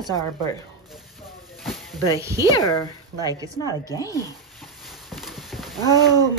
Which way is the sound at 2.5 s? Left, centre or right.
Centre.